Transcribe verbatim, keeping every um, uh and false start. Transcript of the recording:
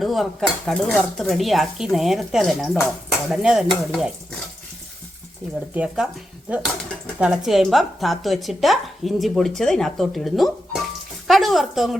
കടുക് വറുക്ക കടുക് വറുത്ത് റെഡിയാക്കി നേരത്തെ തന്നെ കണ്ടോ, ഉടനെ തന്നെ റെഡിയായി. തീ കെടുത്തിയേക്കാം. ഇത് തിളച്ച് കഴിയുമ്പം താത്ത് വെച്ചിട്ട് ഇഞ്ചി പൊടിച്ചത് ഇതിനകത്തോട്ടിടുന്നു. കടുക് വറുത്തതും.